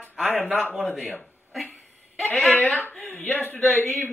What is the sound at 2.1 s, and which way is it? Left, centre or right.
Speech, centre.